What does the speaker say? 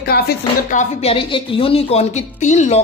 काफी सुंदर काफी प्यारी एक यूनिकॉर्न की 3 लॉक।